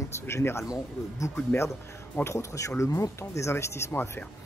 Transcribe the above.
Généralement beaucoup de merde, entre autres sur le montant des investissements à faire.